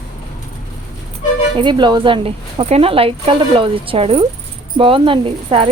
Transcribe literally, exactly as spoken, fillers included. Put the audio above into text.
ఇది బ్లౌజ్ అండి, ఓకేనా? Light colour blouse ఇచ్చాడు. బాగుందండి శారీ.